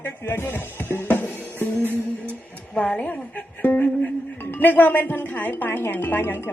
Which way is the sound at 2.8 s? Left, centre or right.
Centre.